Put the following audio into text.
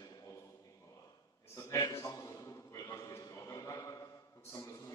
Ocu Nikolaja. E sad nešto samo za grupu koja je došla iz Beograda, koliko sam razumio.